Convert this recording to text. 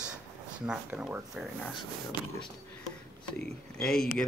It's not going to work very nicely. Let me just see. Hey, you get